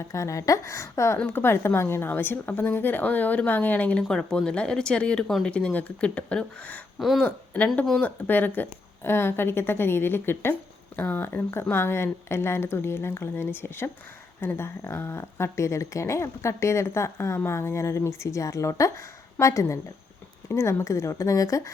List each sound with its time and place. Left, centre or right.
0.1 s a woman's voice: left
4.1 s a woman's voice: centre; by 21.7 s left